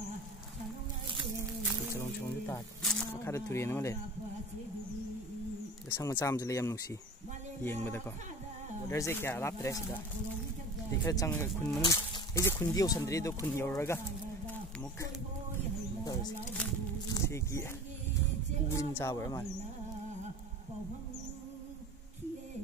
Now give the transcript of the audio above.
ꯆꯔꯣꯡ ꯆꯔꯣꯡꯁꯨ ꯇꯥꯔꯦ꯫ ꯃꯈꯥꯗ ꯇꯨꯔꯦꯟ ꯑꯃ ꯂꯩꯔꯦ꯫ ꯁꯪ ꯃꯆꯥ ꯑꯃꯁꯨ ꯂꯩ, ꯌꯥꯝ ꯅꯨꯡꯁꯤ ꯌꯦꯡꯕꯗꯀꯣ꯫ ꯕꯣꯔꯗꯔꯁꯦ ꯀꯌꯥ ꯂꯥꯞꯇ꯭ꯔꯦ ꯁꯤꯗ꯫ ꯁꯤꯗꯩ ꯈꯔ ꯆꯪꯉꯒ ꯈꯨꯟ ꯃꯅꯨꯡ, ꯑꯩꯁꯦ ꯈꯨꯟꯗꯤ ꯌꯧꯁꯟꯗ꯭ꯔꯤ, ꯑꯗꯣ ꯈꯨꯟ ꯌꯧꯔꯒ ꯑꯃꯨꯛ ꯀꯩꯅꯣ ꯇꯧꯔꯁꯦ꯫ ꯁꯤꯒꯤ ꯎꯔꯤꯟ ꯆꯥꯕ ꯑꯣꯏꯔ ꯃꯥꯜꯂꯦ꯫